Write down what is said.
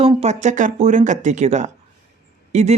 പച്ചക്കർപ്പൂരം കത്തിക്കുക. ഇതിൽ.